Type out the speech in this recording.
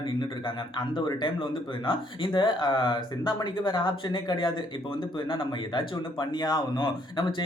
நின்னுட்டு இருக்காங்க. அந்த ஒரு டைம்ல வந்து பார்த்தீங்கன்னா, இந்த சிந்தாமணிக்கு வேற ஆப்ஷனே கிடையாது. இப்போ வந்து பார்த்தீங்கன்னா, நம்ம ஏதாச்சும் ஒண்ணு பண்ணியே ஆகணும். நம்ம.